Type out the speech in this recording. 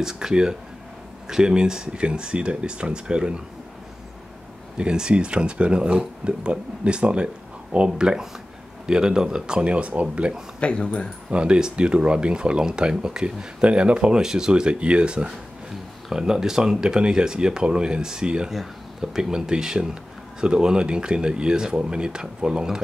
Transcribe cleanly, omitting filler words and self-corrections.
It's clear. Clear means you can see that it's transparent. You can see it's transparent, but it's not like all black. The other dog, the cornea was all black. Black is no good. That is due to rubbing for a long time. Okay. Then another problem with Shih Tzu is the ears. Not this one definitely has ear problem. You can see the pigmentation. So the owner didn't clean the ears for a long time.